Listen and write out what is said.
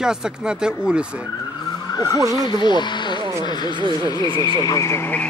Участок на этой улице. Ухоженный двор.